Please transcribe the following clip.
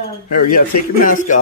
Here, yeah, take your mask off.